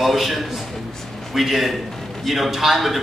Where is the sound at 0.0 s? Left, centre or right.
Centre.